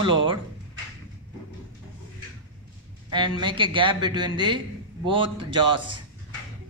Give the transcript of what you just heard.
Load and make a gap between the both jaws.